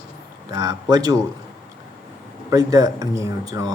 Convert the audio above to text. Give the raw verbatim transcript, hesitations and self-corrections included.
ဒါပွဲကြိုပရိသတ်အမြင်ကိုကျွန်တော်။